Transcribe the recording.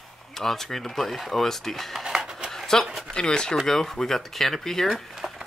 On-screen display, OSD. So, anyways, here we go. We got the canopy here.